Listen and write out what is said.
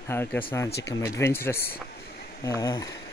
هغه کسان چې کوم adventurous.